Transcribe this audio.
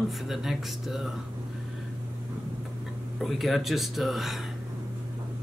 For the next, we got just.